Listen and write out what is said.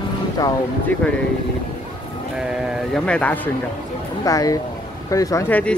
就唔知佢哋有咩打算嘅。咁但係佢哋上車之